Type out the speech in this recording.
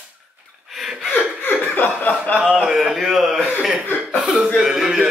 Ah, me dolió. Lo siento, lo